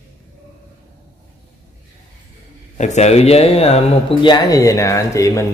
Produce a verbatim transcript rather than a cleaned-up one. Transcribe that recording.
Thật sự với một mức giá như vậy nè anh chị mình.